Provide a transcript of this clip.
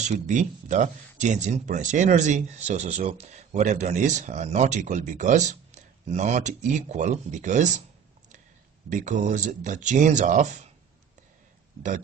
Should be the change in potential energy. So what I've done is not equal because the change of